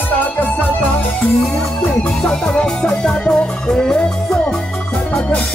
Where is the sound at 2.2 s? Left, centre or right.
Centre.